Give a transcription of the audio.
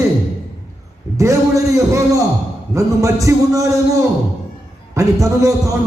దేవుడైన యెహోవా నన్ను మర్చి ఉన్నాడేమో అని తనలో తాను.